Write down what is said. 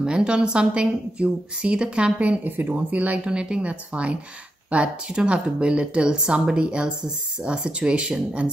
Comment on something. You see the campaign. If you don't feel like donating, that's fine. But you don't have to belittle somebody else's situation and